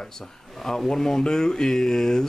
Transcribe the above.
So what I'm going to do is